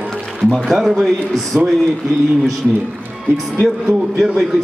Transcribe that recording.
Макаровой Зое Ильиничне, эксперту первой категории.